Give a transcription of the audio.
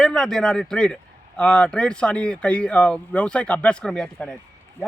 प्रेरणा देणारे ट्रेड्स आणि काही व्यावसायिक अभ्यासक्रम या ठिकाणी आहेत. या.